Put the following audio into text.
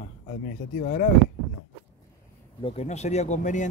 Administrativa grave? No. Lo que no sería conveniente.